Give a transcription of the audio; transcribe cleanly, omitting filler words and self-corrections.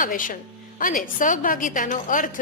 સમાવેશન અને સહભાગિતાનો અર્થ.